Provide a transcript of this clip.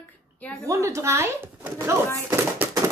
Ja, genau. Runde 3. Los!